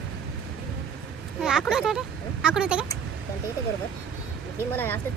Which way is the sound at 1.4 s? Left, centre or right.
Centre.